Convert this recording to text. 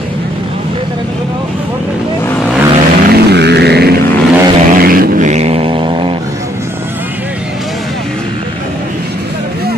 (no speech)